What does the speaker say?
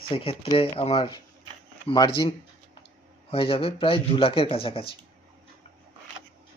সেক্ষেত্রে আমার মার্জিন হয়ে যাবে প্রায় 2 লাখের কাছাকাছি।